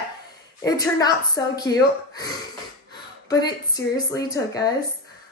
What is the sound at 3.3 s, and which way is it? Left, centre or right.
Speech, centre.